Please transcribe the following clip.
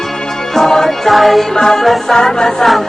ถอดใจมาประสานมาสร้าง